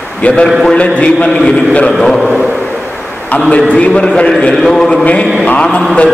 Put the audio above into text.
எதற்குள்ள ஜீவன் இருக்கிறதோ அந்த ஜீவர்கள் எல்லோருமே ஆனந்த